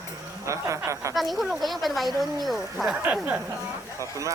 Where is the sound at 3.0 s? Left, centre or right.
Centre.